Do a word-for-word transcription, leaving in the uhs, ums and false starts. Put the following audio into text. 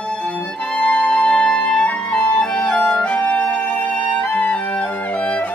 (no speech)